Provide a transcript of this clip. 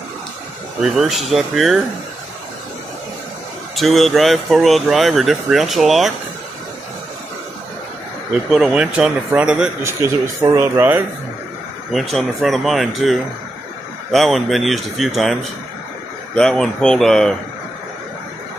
Reverse is up here. Two-wheel drive, four-wheel drive, or differential lock. We put a winch on the front of it just because it was four-wheel drive. Winch on the front of mine too. That one's been used a few times. That one pulled a